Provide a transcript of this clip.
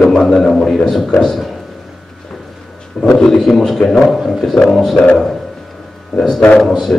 Lo mandan a morir a su casa. Nosotros dijimos que no, empezamos a gastarnos.